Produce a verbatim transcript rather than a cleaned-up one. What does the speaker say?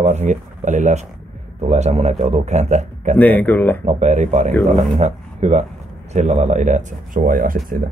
Varsinkin välillä, jos tulee semmoinen, että joutuu kääntämään kättä Niin, kyllä. nopea ripari, niin Kyllä. on ihan hyvä sillä lailla idea, että se suojaa sit sitä.